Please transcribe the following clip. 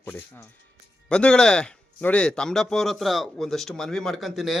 ಕೊಡಿ. ಬಂಧುಗಳೇ ನೋಡಿ, ತಮ್ಮಡಪ್ಪ ಅವ್ರ ಹತ್ರ ಒಂದಷ್ಟು ಮನವಿ ಮಾಡ್ಕೊಂತೀನಿ.